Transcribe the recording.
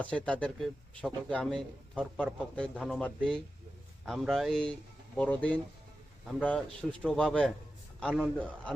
আছে, তাদেরকে সকলকে আমি থরপার পক্ষ থেকে ধন্যবাদ দিই। আমরা এই বড়দিন আমরা সুষ্ঠুভাবে আনন্দ।